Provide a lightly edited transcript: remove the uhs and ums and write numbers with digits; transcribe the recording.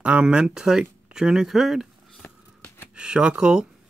Armentite Journey card. Shuckle.